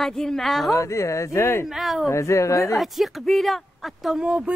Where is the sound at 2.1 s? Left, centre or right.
Left.